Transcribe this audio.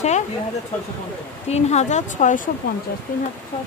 3650। 3650, 3600।